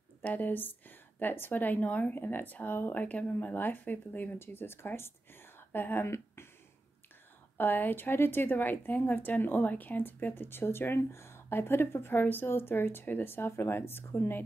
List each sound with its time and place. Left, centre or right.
0.2 s a woman's voice: left
6.0 s speech: left
7.5 s a woman's voice: left